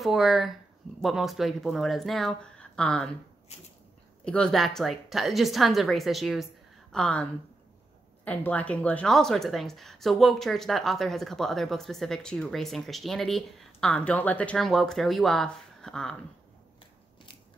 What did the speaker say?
Before what most people know it as now. It goes back to like just tons of race issues, and Black English and all sorts of things. So Woke Church, that author has a couple other books specific to race and Christianity. Don't let the term woke throw you off.